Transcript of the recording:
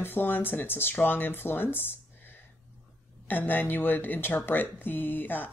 Influence, and it's a strong influence. And then you would interpret the